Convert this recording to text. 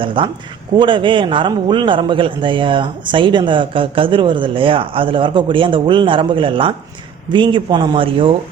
தான். கூடவே உள் நரம்புகள், அந்த சைடு அந்த கதிர் வருது இல்லையா, அதில் வரக்கூடிய அந்த உள் நரம்புகள் எல்லாம் வீங்கி போன மாதிரியோ.